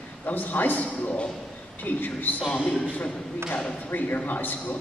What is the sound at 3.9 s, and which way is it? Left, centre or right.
Speech, left.